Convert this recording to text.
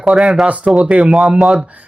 করেন রাষ্ট্রপতি মোহাম্মদ।